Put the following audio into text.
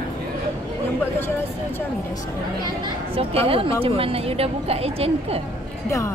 Yang buatkan Syah rasa macam ni dahsyat. So KL macam mana? You dah buka ejen ke? Dah.